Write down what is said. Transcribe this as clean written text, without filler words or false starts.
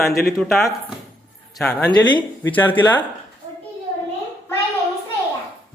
Anjali, तू टाक. छान. अंजली, विचार तिला. What is your name? My name is Shreya.